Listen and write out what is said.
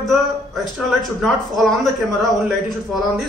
The external light should not fall on the camera, only lighting should fall on the